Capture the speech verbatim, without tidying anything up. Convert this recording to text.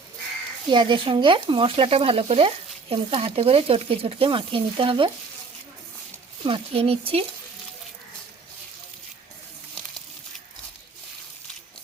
পেঁয়াজের সঙ্গে মশলাটা ভালো করে এমকা হাতে করে চটকে চটকে মাখিয়ে নিতে হবে। মাখিয়ে নিচ্ছি।